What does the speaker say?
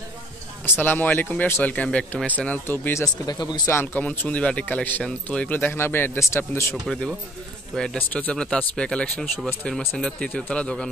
আসসালামু আলাইকুম viewers, welcome back to my channel. তো বিশ আজকে দেখাবো কিছু আনকমন চুন্দি বাটিক কালেকশন। তো এগুলো দেখানো হবে, অ্যাড্রেসটা আপনাদের শো করে দেবো। তো অ্যাড্রেসটা হচ্ছে আপনার তাসপিয়া কালেকশন, সুভাষ সেন্টার, তৃতীয় তলা, দোকান।